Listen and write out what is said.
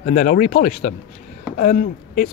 And then I'll repolish them. It's